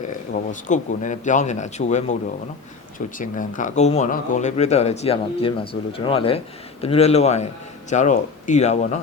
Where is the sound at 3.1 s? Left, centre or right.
Left.